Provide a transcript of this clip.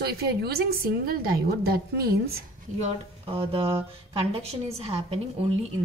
So if you are using single diode, that means your the conduction is happening only in